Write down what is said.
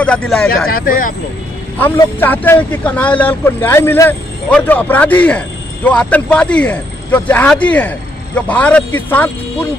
सजा दिलाया जाए। चाहते हैं आप लोग? हम लोग चाहते हैं कि कन्हैयालाल को न्याय मिले और जो अपराधी हैं, जो आतंकवादी हैं, जो जिहादी हैं, जो भारत की शांतिपूर्ण।